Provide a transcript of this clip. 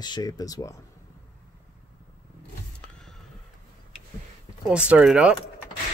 Shape as well. We'll start it up.